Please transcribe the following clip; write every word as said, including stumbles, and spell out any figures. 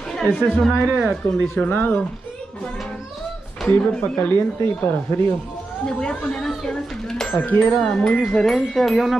Ese es un aire acondicionado. Sirve para caliente y para frío. Le voy a poner aquí a la señora. Aquí era muy diferente, había una